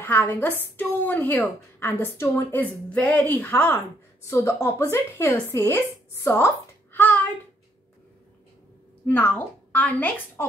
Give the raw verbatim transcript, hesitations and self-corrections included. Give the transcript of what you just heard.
Having a stone here, and the stone is very hard. So the opposite here says soft, hard. Now our next